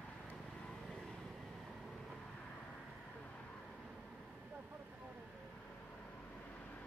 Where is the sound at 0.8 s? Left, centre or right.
Centre.